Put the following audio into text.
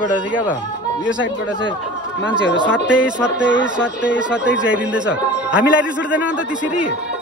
चाहिँ क्या त यो साइडबाट चाहिँ मान्छेहरू स्वात्तै स्वात्तै स्वात्तै स्वात्तै ज्याइदिँदैछ। हामीलाई रिस उठ्दैन अन्त त्यसरी।